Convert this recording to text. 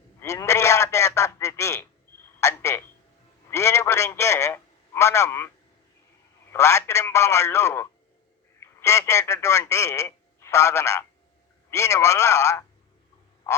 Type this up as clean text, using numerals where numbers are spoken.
ఇంద్రియాతీత స్థితి అంటే దీని గురించే మనం రాత్రింబవళ్ళు చేసేటటువంటి సాధన. దీనివల్ల.